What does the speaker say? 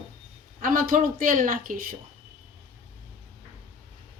આમાં થોડુંક તેલ નાખીશું.